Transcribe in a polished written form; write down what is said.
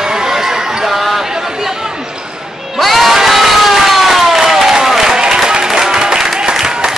¡Bueno!